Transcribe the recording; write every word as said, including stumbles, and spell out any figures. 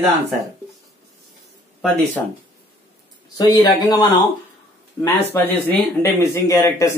Answer for this one. So ఈ రకంగా మనం మ్యాథ్స్ పజిల్స్ ని అంటే మిస్సింగ్ క్యారెక్టర్స్.